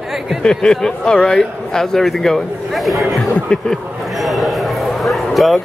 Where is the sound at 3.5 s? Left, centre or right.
Centre.